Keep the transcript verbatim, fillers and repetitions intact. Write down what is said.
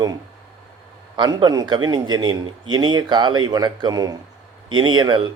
அன்பன் கவிநெஞ்சனின் இனிய காலை வணக்கமும் இனிய நல்.